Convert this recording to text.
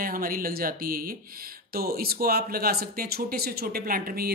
हमारी लग जाती है ये। तो इसको आप लगा सकते हैं छोटे से छोटे प्लांटर में। ये।